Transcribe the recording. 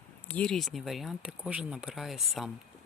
Є різні варіанти, кожен обирає сам.